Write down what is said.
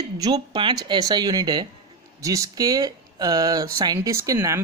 जो 5 ऐसा यूनिट है जिसके साइंटिस्ट के नाम।